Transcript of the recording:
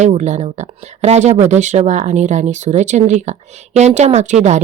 उरला नव्हता. राजा भद्रश्रवा आणि राणी सुरचंद्रिका यांच्या मागचे.